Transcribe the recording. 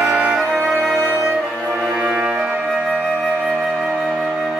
(no speech)